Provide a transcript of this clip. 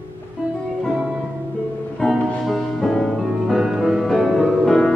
(no speech)